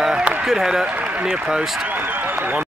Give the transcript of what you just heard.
Good header, near post. 1.